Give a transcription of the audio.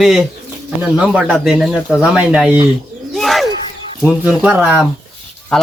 আপনার নম্বরটা দেন, আপনার তো জামাই নাই, ফোন টোন করাম।